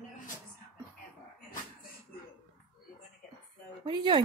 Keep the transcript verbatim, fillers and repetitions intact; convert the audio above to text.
What are you doing?